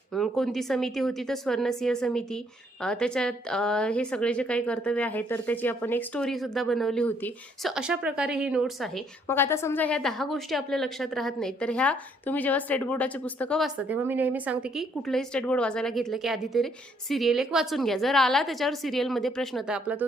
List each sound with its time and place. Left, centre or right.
0.1 s a woman's voice: centre